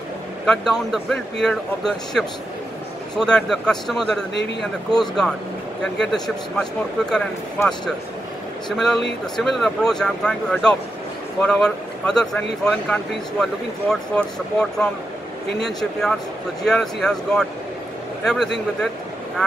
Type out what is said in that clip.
Cut down the build period of the ships so that the customers, that is the Navy and the Coast Guard, can get the ships much more quicker and faster. Similarly, the similar approach I am trying to adopt for our other friendly foreign countries who are looking forward for support from Indian shipyards. So GRSE has got everything with it.